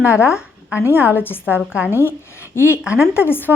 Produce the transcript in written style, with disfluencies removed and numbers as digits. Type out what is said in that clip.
ఉన్నారా అని ఆలోచిస్తారు. కానీ ఈ అనంత విశ్వం.